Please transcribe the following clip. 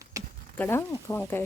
ఇక్కడ ఒక వంకాయ.